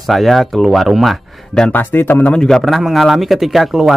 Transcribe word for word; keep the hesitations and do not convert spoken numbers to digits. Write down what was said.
Saya keluar rumah. Dan pasti teman-teman juga pernah mengalami ketika keluar.